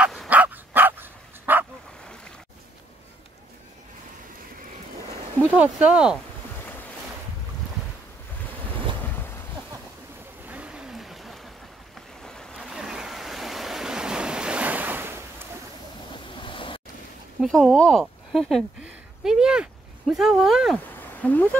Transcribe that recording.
무서웠어. 무서워. 레미야, 무서워. 안 무서워.